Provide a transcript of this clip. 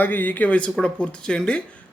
అలాగే ఈకేవైసీ కూడా పూర్తి చేయండి.